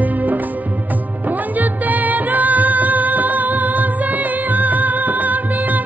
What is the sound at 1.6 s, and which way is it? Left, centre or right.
Music, right.